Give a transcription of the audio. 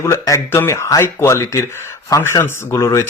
এগুলো একদমই হাই কোয়ালিটির ফাংশনস গুলো রয়েছে।